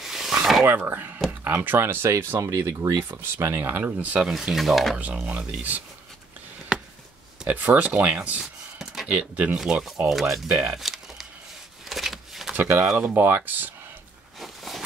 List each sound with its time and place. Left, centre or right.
0.0 s a sound: centre
0.7 s speech: right
2.5 s speech: right
3.5 s speech: right
3.8 s speech: right
4.2 s speech: centre
4.9 s speech: right
7.4 s speech: right
8.4 s a sound: centre
9.1 s speech: right
9.8 s speech: centre
10.5 s a sound: centre
12.5 s speech: right
14.4 s a sound: centre